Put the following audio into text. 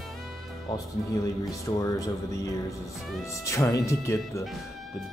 Austin Healey restorers over the years is trying to get the